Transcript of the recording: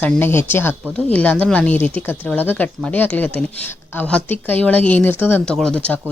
ಸಣ್ಣಗೆ ಹೆಚ್ಚಿ ಹಾಕ್ಬೋದು, ಇಲ್ಲಾಂದ್ರೆ ನಾನು ಈ ರೀತಿ ಕತ್ರಿ ಒಳಗೆ ಕಟ್ ಮಾಡಿ ಹಾಕ್ಲಿಕತ್ತೀನಿ. ಆ ಹತ್ತಿ ಕೈ ಒಳಗೆ ಏನಿರ್ತದೆ ಅಂತ ತೊಗೊಳೋದು ಚಾಕು.